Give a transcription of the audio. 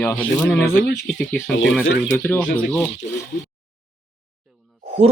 Ягоди. Вони невеличкі, такі сантиметрів до 3, до 2.